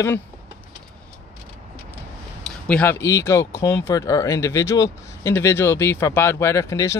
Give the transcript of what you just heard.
We have eco, comfort or individual. Individual will be for bad weather conditions.